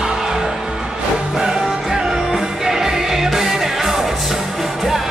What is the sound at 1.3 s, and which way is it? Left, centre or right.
Music, centre.